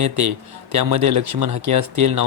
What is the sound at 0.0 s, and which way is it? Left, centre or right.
Speech, right.